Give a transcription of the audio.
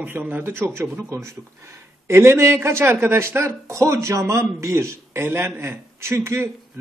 Fonksiyonlarda çokça bunu konuştuk. Ln e kaç arkadaşlar? Kocaman 1 ln e. Çünkü